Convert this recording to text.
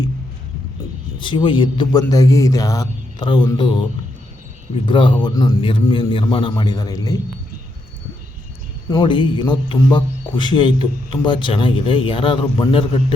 ಶಿವ ಎದ್ದು ಬಂದಾಗೆ ಇದೆ. ಆ ಥರ ಒಂದು ವಿಗ್ರಹವನ್ನು ನಿರ್ಮಾಣ ಮಾಡಿದ್ದಾರೆ ಇಲ್ಲಿ. ನೋಡಿ, ಏನೋ ತುಂಬ ಖುಷಿ ಆಯಿತು, ತುಂಬ ಚೆನ್ನಾಗಿದೆ. ಯಾರಾದರೂ ಬನ್ನೇರುಘಟ್ಟ.